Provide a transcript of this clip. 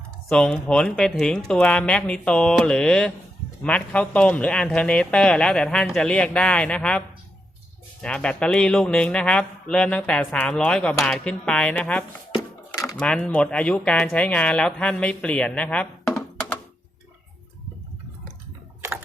ส่งผลไปถึงตัว magneto หรือ มัดข้าวต้มหรือ alternator แล้วแต่ท่านจะเรียกได้นะครับ นะแบตเตอรี่ลูกหนึ่งนะครับ เริ่มตั้งแต่ 300 กว่าบาทขึ้นไปนะครับ มันหมดอายุการใช้งานแล้วท่านไม่เปลี่ยนนะครับ